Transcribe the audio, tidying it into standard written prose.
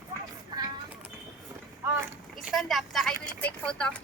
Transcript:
Oh, stand up. I will take photo of